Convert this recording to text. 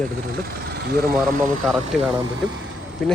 എടുത്തിട്ടുണ്ട്. ഗിയർ മാറുമ്പോൾ നമുക്ക് കറക്റ്റ് കാണാൻ പറ്റും. പിന്നെ.